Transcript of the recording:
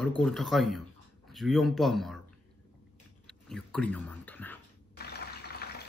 アルコール高いんや。14%もある。ゆっくり飲まんとな。